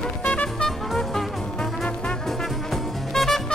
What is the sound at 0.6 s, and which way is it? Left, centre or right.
Music, centre.